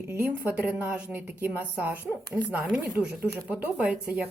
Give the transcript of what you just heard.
Лімфодренажний такий масаж. Ну, не знаю, мені дуже-дуже подобається, як.